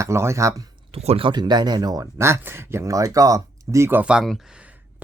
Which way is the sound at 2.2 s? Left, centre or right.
Right.